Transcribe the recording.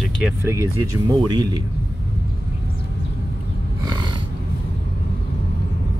Aqui é a freguesia de Mourilhe.